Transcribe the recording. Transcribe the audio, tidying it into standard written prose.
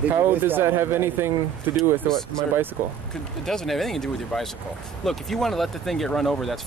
How does that have anything to do with my bicycle? It doesn't have anything to do with your bicycle. Look, if you want to let the thing get run over, that's